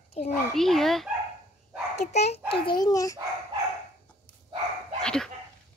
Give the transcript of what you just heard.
Ini. Iya. Kita kerjanya. Aduh.